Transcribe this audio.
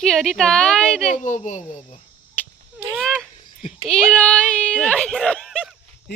ಹರಿತಾ ಇದೆ. Hero hero hero.